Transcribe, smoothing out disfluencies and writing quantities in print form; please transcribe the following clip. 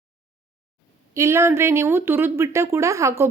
ಇಲ್ಲಾಂದರೆ ನೀವು ತುರಿದ್ಬಿಟ್ಟು ಕೂಡ ಹಾಕೋ.